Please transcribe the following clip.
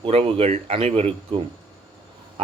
உறவுகள் அனைவருக்கும்.